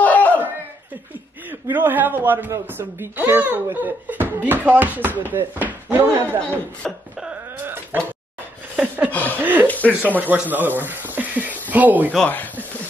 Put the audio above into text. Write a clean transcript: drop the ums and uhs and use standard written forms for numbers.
We don't have a lot of milk, so be careful with it. Be cautious with it. We don't have that much. What? This is so much worse than the other one. Holy God.